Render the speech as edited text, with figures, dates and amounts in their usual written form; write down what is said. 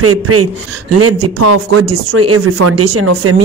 Pray, pray. Let the power of God destroy every foundation of a